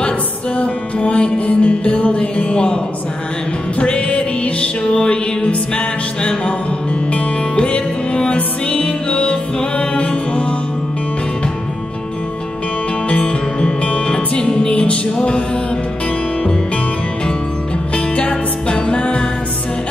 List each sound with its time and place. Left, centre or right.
1.0 s music: left
2.1 s music: left
3.8 s music: left
13.1 s music: left
14.7 s music: left
18.3 s music: left